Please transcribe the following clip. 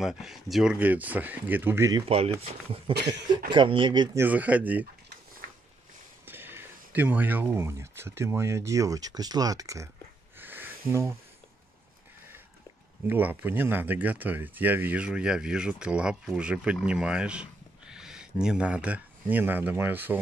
Она дергается, говорит, убери палец. Ко мне, говорит, не заходи. Ты моя умница, ты моя девочка сладкая. Ну, лапу не надо готовить. Я вижу, ты лапу уже поднимаешь. Не надо, не надо, мое солнце.